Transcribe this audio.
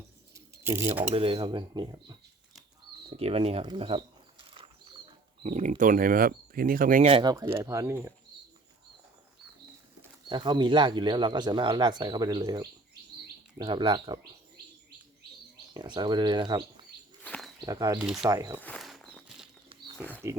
เหี่ยวๆออกได้เลยครับนี่ครับ สังเกตว่านี่ครับเห็นไหมครับ นี่หนึ่งต้นเห็นไหมครับแค่นี้ครับง่ายๆครับขยายพันธุ์นี่ครับ ถ้าเขามีรากอยู่แล้ว เราก็สามารถเอารากใส่เข้าไปได้เลยครับ นะครับรากครับ เนี่ยใส่เข้าไปได้เลยนะครับ แล้วก็ดินใส่ครับ ติด